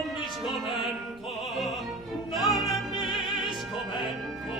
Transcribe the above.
Mi sgomento, non mi sgomento.